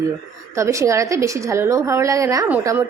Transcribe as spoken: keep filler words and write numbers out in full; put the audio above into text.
তবে সিঙ্গারাতে বেশি ঝাল হলেও ভালো লাগে না, মোটামুটি।